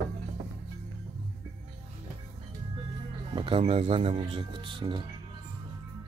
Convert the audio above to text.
Bakalım birazdan ne bulacak kutusunda.